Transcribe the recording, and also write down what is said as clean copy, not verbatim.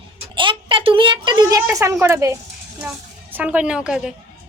একটা তুমি একটা, দিদি একটা স্নান করাবে। না, স্নান করি না ওকে আগে।